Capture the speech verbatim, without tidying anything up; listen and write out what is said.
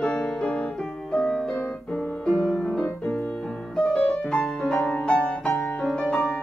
(no speech)